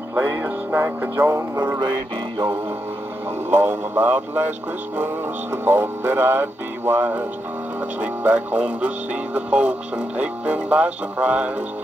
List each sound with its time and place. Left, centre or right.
0.1 s music: right
1.8 s music: right
3.4 s speech: right